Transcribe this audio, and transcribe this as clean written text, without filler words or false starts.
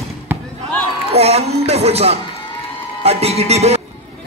Wonderful shot. അടി ഇടി.